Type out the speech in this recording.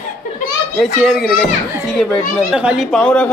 ये चेयर गिर गई किसी के बैठने, खाली पाँव रखा।